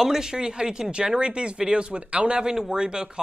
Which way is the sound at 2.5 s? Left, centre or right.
Right.